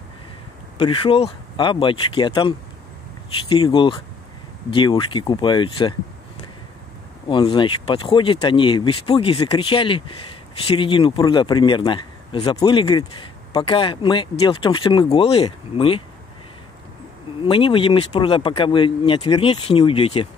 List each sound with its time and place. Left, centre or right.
0.7 s speech: left
7.2 s speech: centre
17.4 s speech: left